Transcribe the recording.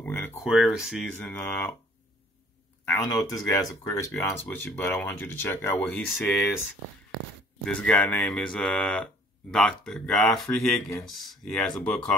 We're in Aquarius season. I don't know if this guy's Aquarius, to be honest with you, but I want you to check out what he says. This guy name is Dr. Godfrey Higgins. He has a book called